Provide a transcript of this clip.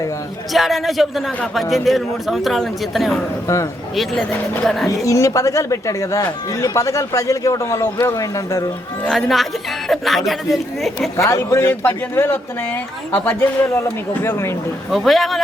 ఇచ్చాడనే చెబుతున్నా, నాకు ఆ 18,000 3 సంవత్సరాల నుంచి ఇస్తనే ఉన్నాడు. ఇట్లేదని ఎందుకన్నా? ఇన్ని పథకాలు పెట్టాడు కదా, ఇన్ని పథకాలు ప్రజలకు ఇవ్వడం వల్ల ఉపయోగం ఏంటంటారు? అది నాకేట తెలిసింది. కాదు, ఇప్పుడు మీకు 18,000 వస్తున్నాయి, ఆ 18,000 వల్ల మీకు ఉపయోగం ఏంటి? ఉపయోగం.